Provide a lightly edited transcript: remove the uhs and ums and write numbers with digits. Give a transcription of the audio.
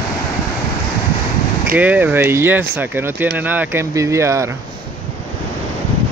Qué belleza, que no tiene nada que envidiar.